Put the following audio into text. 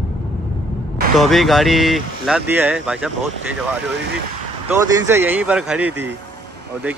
तो अभी गाड़ी लाद दिया है भाई साहब, बहुत तेज आवाज़ हो रही थी, 2 दिन से यहीं पर खड़ी थी। और देखिए।